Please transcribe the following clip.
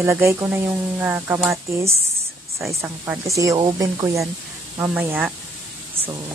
Ilagay ko na yung kamatis sa isang pan kasi i-oven ko yan mamaya. So,